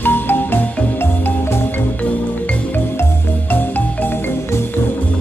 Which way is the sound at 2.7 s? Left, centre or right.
Left.